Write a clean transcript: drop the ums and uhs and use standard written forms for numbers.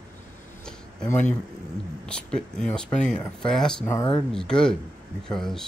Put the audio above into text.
And when you spinning it fast and hard is good, because